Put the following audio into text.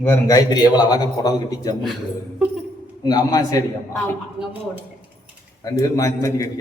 பாருங்க காயத்ரி எவ்வளோ அழகா புடவை கட்டி ஜம்முன்னு இருக்குது. உங்க அம்மா சரி அம்மா. ஆமா, எங்க அம்மா. ரெண்டு பேரும் மாற்றி மாற்றி கட்டி.